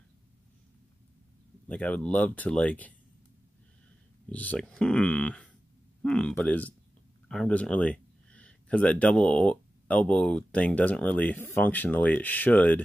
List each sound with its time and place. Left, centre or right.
1.7 s speech: centre
4.3 s speech: centre